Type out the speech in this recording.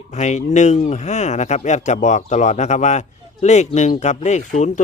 ให้15นะครับแอดจะบอกตลอดนะครับว่าเลข1กับเลข0ตัว